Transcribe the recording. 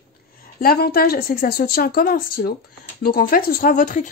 L'avantage, c'est que ça se tient comme un stylo. Donc en fait, ce sera votre